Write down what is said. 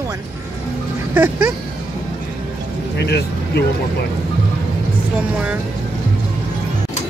One. And just do one more play. Just one more.